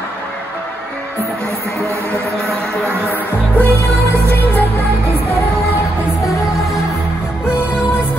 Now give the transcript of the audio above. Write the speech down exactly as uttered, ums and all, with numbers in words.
We always dreamed about this better life, this better life. We always.